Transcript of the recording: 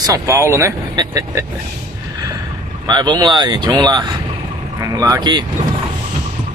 São Paulo, né? Mas vamos lá, gente, vamos lá. Vamos lá aqui.